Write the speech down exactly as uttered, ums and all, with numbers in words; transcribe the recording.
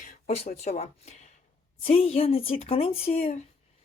Ось лицьова. Це я на цій тканинці.